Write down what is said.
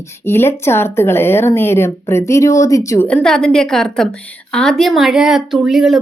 ഇലച്ചാർത്തുകൾ ഏറെ നേരം പ്രതിരോധിച്ചു. എന്താ അതിന്റെയൊക്കെ അർത്ഥം? ആദ്യം മഴ തുള്ളികൾ